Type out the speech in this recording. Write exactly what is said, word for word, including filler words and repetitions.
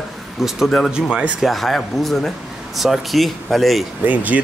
Gostou dela demais, que é a Hayabusa, né? Só que, olha aí, vendida.